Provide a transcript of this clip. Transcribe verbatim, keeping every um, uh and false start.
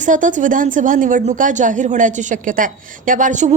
दिवसातच विधानसभा निवडणुका जाहीर होण्याची शक्यता आहे. या पार्श्वभूमीवर.